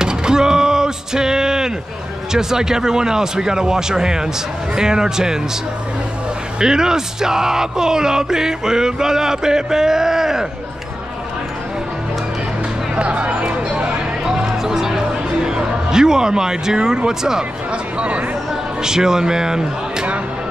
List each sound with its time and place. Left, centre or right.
0.0 s a sound: centre
2.3 s speech: centre
6.6 s speech: centre
12.9 s music: right
14.2 s music: centre
17.9 s speech: right
18.8 s speech: centre